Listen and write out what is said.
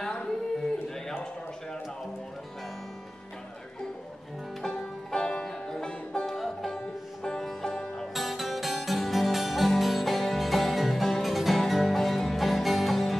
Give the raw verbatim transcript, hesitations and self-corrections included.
And now y'all start sounding off one at a time. Find out who you are. Yeah, they're them. Okay.